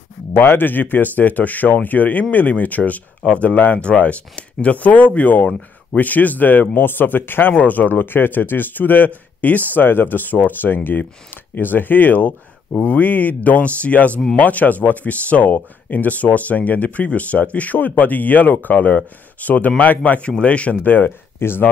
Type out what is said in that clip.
By the GPS data shown here in millimeters of the land rise. In the Thorbjorn, which is the most of the cameras are located, is to the east side of the Svartsengi, is a hill. We don't see as much as what we saw in the Svartsengi in the previous site. We show it by the yellow color, so the magma accumulation there is not